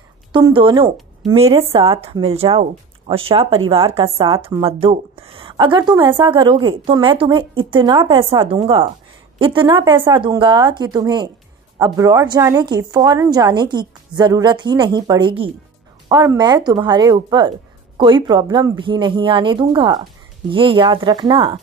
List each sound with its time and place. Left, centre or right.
0.3 s a woman's voice: centre